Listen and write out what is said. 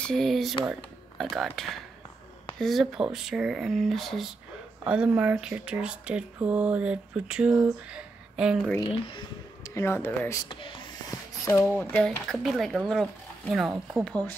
This is what I got. This is a poster, and this is all the Marvel characters, Deadpool, Deadpool 2, Angry, and all the rest. So that could be like a little, cool poster.